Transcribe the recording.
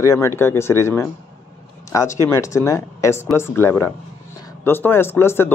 Medica की series में आज की मेडिसिन है एस्कुलस ग्लैब्रा। दोस्तों एस्कुलस से दो